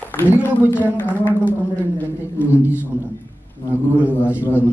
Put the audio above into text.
వెలుగులోకి వచ్చాను, కనబడడం తమ్ముడు అంటే నేను తీసుకుంటాను, నా గురువుల ఆశీర్వాదం.